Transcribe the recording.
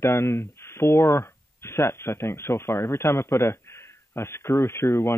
Done 4 sets, I think, so far. Every time I put a screw through one